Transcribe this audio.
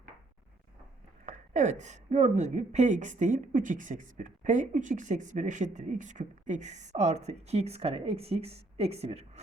Evet, gördüğünüz gibi px değil 3x eksi 1. P 3x eksi 1 eşittir x küp x artı 2x kare eksi x eksi 1.